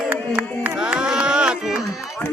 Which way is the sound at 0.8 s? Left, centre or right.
Centre.